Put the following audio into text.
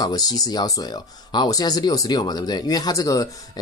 少个稀释药水哦。好，我现在是66嘛，对不对？因为它这个。